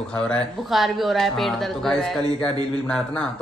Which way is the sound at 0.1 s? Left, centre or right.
Centre.